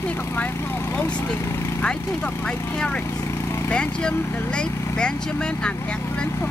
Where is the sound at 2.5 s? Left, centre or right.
Centre.